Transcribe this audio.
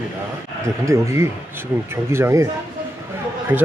네, 근데 여기 지금 경기장에 굉장히